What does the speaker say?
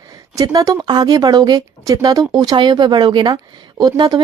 जितना तुम आगे बढ़ोगे, जितना तुम ऊंचाइयों पर बढ़ोगे ना, उतना तुम्हें।